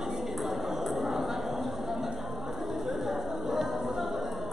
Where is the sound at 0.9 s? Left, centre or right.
Centre.